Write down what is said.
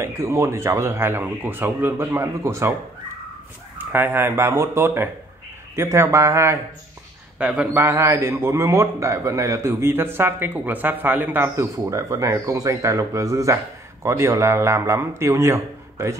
Mệnh cự môn thì chả bao giờ hài lòng với cuộc sống, luôn bất mãn với cuộc sống. 22 31 tốt này. Tiếp theo 32, đại vận 32 đến 41, đại vận này là tử vi thất sát, cái cục là sát phá liêm tam tử phủ, đại vận này là công danh tài lộc là dư giả, có điều là làm lắm tiêu nhiều. Đấy.